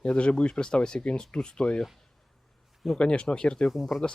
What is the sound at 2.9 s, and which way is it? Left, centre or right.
Speech, left.